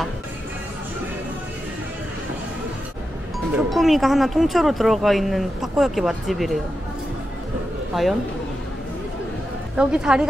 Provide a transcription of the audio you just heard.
쭈꾸미가 하나 통째로 들어가 있는 타코야키 맛집이래요. 과연? 여기 자리가.